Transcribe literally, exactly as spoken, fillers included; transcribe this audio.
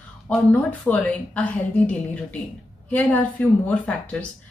or not following a healthy daily routine. Here are few more factors.